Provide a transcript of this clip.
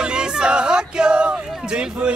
सक्यो। जुई।